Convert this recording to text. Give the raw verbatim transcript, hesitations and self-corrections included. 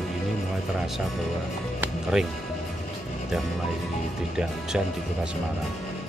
Ini mulai terasa bahwa kering, sudah mulai tidak hujan di Kota Semarang.